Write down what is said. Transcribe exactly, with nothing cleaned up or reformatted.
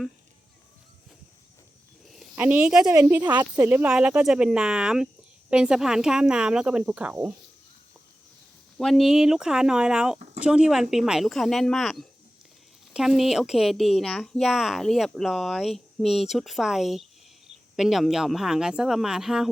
อันนี้ก็จะเป็นพิทัศน์เสร็จเรียบร้อยแล้วก็จะเป็นน้ำเป็นสะพานข้ามน้ำแล้วก็เป็นภูเขา วันนี้ลูกค้าน้อยแล้ว ช่วงที่วันปีใหม่ลูกค้าแน่นมาก แคมป์นี้โอเคดีนะหญ้าเรียบร้อย มีชุดไฟ เป็นหย่อมๆห่างกันสักประมาณห้า